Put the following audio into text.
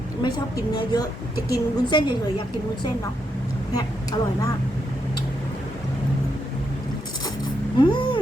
ไม่ชอบกินเนื้อเยอะ จะกินวุ้นเส้นเฉยๆอยากกินวุ้นเส้นเนาะ เนี่ยอร่อยมาก